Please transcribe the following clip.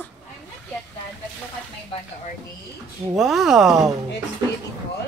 I'm not yet done, but look at my Banda Orchid. Wow! It's beautiful.